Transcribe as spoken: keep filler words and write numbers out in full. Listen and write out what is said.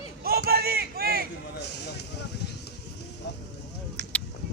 Nobody, quick!